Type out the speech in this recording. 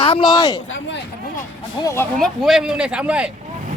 300 300 คันผมบอกว่าผมมาผูไว้ ผมต้องได้ 300